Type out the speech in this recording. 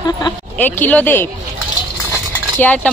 1 kilo दे। क्या?